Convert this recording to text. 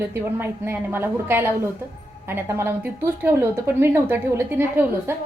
ती पण माहीत नाही आणि मला हुडकायला लावलं होतं आणि आता मला म्हणते तूच ठेवलं होतं, पण मी नव्हतं ठेवलं, तिने ठेवलं होतं.